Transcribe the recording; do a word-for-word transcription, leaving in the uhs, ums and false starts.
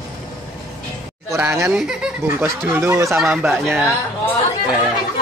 Kurangan bungkus dulu sama mbaknya. Ya.